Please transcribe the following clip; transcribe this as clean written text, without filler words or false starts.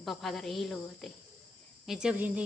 वफादार यही लोग होते हैं। जब ज़िंदगी।